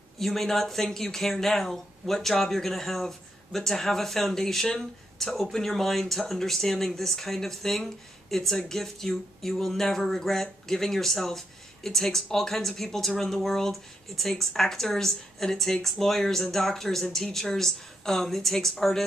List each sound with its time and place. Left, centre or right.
0.2 s speech: centre